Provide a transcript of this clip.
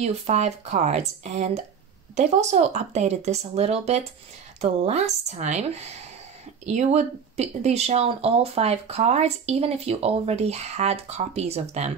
You 5 cards, and they've also updated this a little bit. The last time you would be shown all 5 cards, even if you already had copies of them.